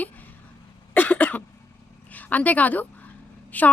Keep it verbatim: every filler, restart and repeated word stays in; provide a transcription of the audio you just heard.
అంతేకాదు.